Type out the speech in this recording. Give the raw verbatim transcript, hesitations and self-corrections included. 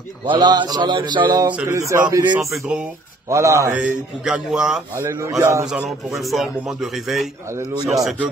Voilà, shalom, shalom, que le Seigneur bénisse. San Pedro. Voilà. Et pour Gagnoa. Alléluia. Voilà, nous allons pour un fort moment de réveil. Alléluia. Dans ces deux